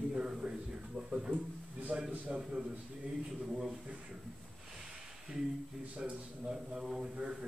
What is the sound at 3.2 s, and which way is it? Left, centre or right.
Speech, centre.